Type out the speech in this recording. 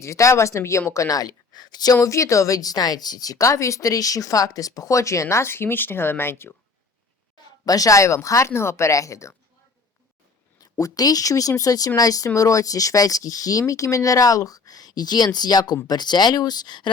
Вітаю вас на моєму каналі. В цьому відео ви дізнаєтеся цікаві історичні факти з походження назв хімічних елементів. Бажаю вам гарного перегляду! У 1817 році шведський хімік і мінералог Єнс Якоб Берцеліус.